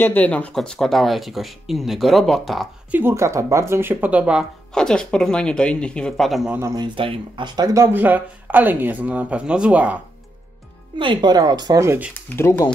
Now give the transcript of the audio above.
Kiedy na przykład składała jakiegoś innego robota. Figurka ta bardzo mi się podoba, chociaż w porównaniu do innych nie wypada ona moim zdaniem aż tak dobrze, ale nie jest ona na pewno zła. No i pora otworzyć drugą.